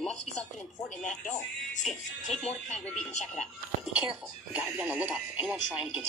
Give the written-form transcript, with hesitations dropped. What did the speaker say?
Must be something important in that dome. Skips, take Mordecai and Rigby and check it out. But be careful. We gotta be on the lookout for anyone trying to get